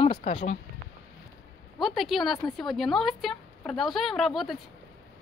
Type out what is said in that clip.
Расскажу. Вот такие у нас на сегодня новости. Продолжаем работать.